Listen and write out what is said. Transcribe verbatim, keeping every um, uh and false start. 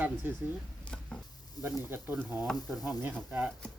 สั้นซื่อๆบัดนี้ก็ต้นหอมต้นหอมนี้เขาก็